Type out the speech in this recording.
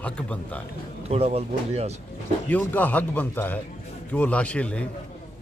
हक बनता है, थोड़ा बहुत बोल दिया। ये उनका हक बनता है कि वो लाशें लें।